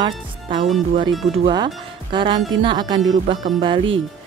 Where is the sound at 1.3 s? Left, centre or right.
Right.